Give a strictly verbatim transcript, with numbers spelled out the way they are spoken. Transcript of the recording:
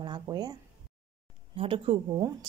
မလားကွယ်။နောက်တစ်ခုကို